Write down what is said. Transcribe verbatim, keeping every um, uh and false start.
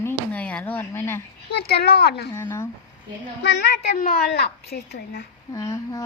นิ่งเลยอ่ะรอดไหมนะ น่าจะรอดนะ อ่าเนาะ มันน่าจะนอนหลับเฉยๆนะ อ่ารอด